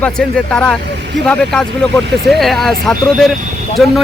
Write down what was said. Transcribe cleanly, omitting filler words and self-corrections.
পাচ্ছেন যে তারা কিভাবে কাজগুলো করতেছে ছাত্রদের জন্য।